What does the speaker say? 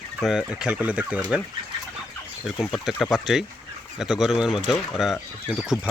আপনারা খেয়াল করলে দেখতে পারবেন এরকম প্রত্যেকটা পাত্রেই এত গরমের মধ্যেও ওরা কিন্তু খুব ভালো।